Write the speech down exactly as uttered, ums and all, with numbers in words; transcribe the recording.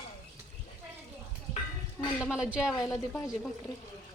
म्हणलं मला जेवायला दे भाजी भाकरी.